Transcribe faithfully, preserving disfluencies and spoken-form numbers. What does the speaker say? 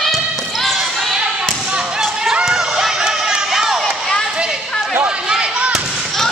Cut.